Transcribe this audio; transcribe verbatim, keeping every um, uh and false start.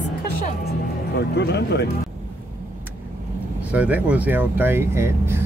Cushions. Quite good, aren't they? So that was our day at